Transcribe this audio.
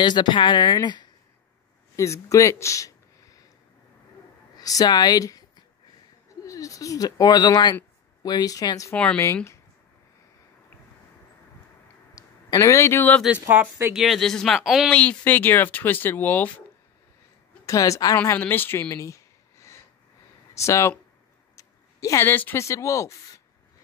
There's the pattern. His glitch side, or the line where he's transforming. And I really do love this pop figure. This is my only figure of Twisted Wolf, because I don't have the Mystery Mini. So, yeah, there's Twisted Wolf.